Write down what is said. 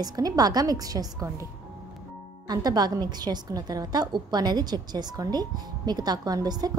వేసుకుని బాగా మిక్స్ చేసుకోండి. అంత బాగా మిక్స్ చేసుకున్న తర్వాత ఉప్పు అనేది చెక్ చేసుకోండి. మీకు తక్కువ అనిపిస్తే.